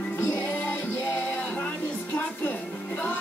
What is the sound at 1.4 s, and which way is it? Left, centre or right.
Music, left.